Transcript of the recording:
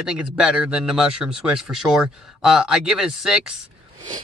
I think it's better than the Mushroom Swish for sure. I give it a 6.